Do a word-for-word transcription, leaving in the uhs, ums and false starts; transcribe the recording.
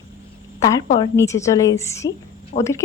তারপর নিচে চলে এসেছি ওদেরকে।